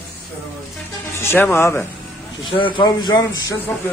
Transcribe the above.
Şişe mi abi? Şişe tabii canım, şişe saklıyor.